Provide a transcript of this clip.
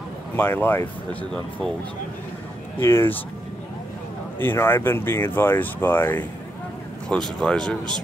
My life as it unfolds is, you know, I've been being advised by close advisors.